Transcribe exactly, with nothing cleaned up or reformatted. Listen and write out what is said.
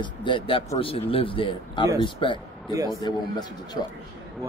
That that person lives there out Yes. of respect. They Yes. won't they won't mess with the truck.